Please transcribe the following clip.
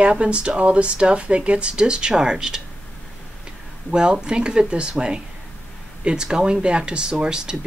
Happens to all the stuff that gets discharged? Well, think of it this way. It's going back to source to